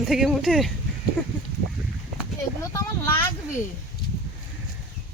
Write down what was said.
থেকে উঠে। এগুলো তো আমার লাগবে।